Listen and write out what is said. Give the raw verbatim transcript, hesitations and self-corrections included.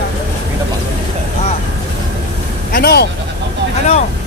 Ah. Ano? Ano?